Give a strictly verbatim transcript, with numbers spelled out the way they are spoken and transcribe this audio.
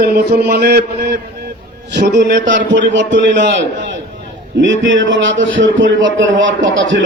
মুসলমানের শুধু নেতার পরিবর্তনই নয়, নীতি এবং আদর্শের পরিবর্তন হওয়ার কথা ছিল।